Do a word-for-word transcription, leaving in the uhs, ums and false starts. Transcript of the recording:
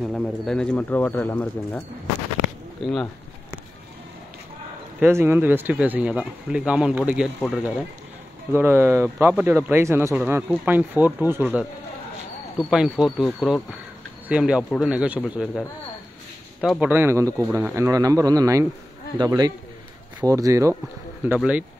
எல்லாமே இருக்குது. Drainage, metro water எல்லாமே இருக்குங்க. ஓகேங்களா? ஃபேஸிங் வந்து வெஸ்ட்டு ஃபேஸிங்க தான். ஃபுல்லி காம்பவுண்ட் போட்டு கேட் போட்டிருக்காரு. இதோட ப்ராப்பர்ட்டியோட ப்ரைஸ் என்ன சொல்கிறேன்னா two point four two சொல்கிறார். Two point four two crore C M D approved, negotiable சொல்லியிருக்காரு. தேவைப்படுறவங்க எனக்கு வந்து கூப்பிடுங்க. என்னோடய நம்பர் வந்து nine double eight four zero double eight.